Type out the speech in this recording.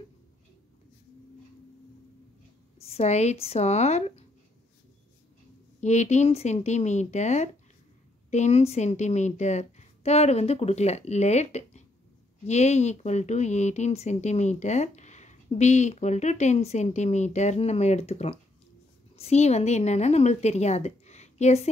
Sides are 18 centimeter, 10 centimeter. Third வந்து கொடுக்கல. Let A equal to 18 centimeter, B equal to 10 centimeter நம்ம எடுத்துக்கிறோம். C வந்து என்னன்னா நம்மளுக்கு தெரியாது. எஸ்.